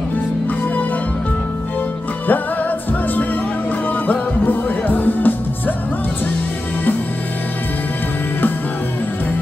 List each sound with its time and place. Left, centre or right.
3.9 s music: left